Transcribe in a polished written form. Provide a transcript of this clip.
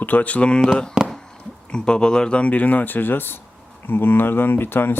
Kutu açılımında babalardan birini açacağız. Bunlardan bir tanesi.